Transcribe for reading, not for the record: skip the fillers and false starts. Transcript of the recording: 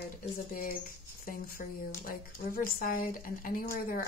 Is a big thing for you, like Riverside and anywhere there